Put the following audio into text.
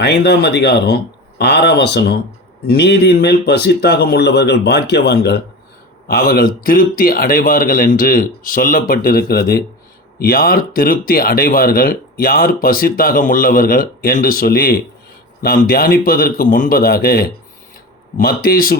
5ஆம் அதிகாரம் 6ஆம் வசனம், நீதியின் மேல் பசித்தாகம் உள்ளவர்கள் பாக்கியவான்கள், அவர்கள் திருப்தி அடைவார்கள் என்று சொல்லப்பட்டிருக்கிறது. யார் திருப்தி அடைவார்கள், யார் பசித்தாகம் உள்ளவர்கள் என்று சொல்லி நாம் தியானிப்பதற்கு முன்பதாக மத்தேயு.